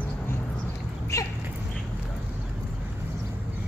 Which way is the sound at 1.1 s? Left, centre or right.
Left.